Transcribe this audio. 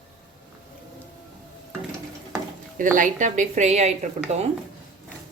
இது லைட்டாக அப்படியே ஃப்ரை ஆகிட்டு இருக்கட்டும்.